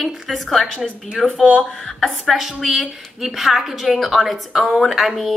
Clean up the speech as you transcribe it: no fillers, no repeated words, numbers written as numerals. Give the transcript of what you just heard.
Think this collection is beautiful, especially the packaging on its own. I mean,